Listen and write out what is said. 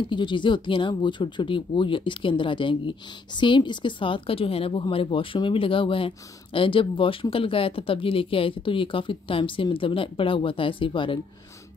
की जो चीज़ें होती हैं ना वो छोटी छोटी, वो इसके अंदर आ जाएंगी। सेम इसके साथ का जो है ना वो हमारे वॉशरूम में भी लगा हुआ है। जब वॉशरूम का लगाया था तब ये लेके आए थे, तो ये काफ़ी टाइम से मतलब ना पड़ा हुआ था ऐसे ही फ़ारग।